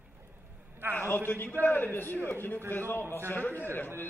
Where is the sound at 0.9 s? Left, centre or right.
Left.